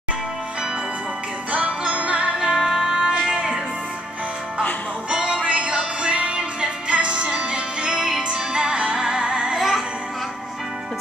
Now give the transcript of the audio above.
I won't give up on my life. I'm a warrior queen, live passionately tonight.